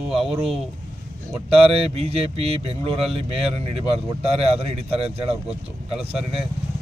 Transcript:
ಅವರು ಒಟ್ಟಾರೆ ಬಿಜೆಪಿ ಬೆಂಗಳೂರಲ್ಲಿ ಮೇಯರನ್ನು ಹಿಡಿಬಾರ್ದು, ಒಟ್ಟಾರೆ ಆದರೆ ಹಿಡಿತಾರೆ ಅಂತೇಳಿ ಅವ್ರಿಗೆ ಗೊತ್ತು. ಕಳೆದ ಸಾರಿನೇ.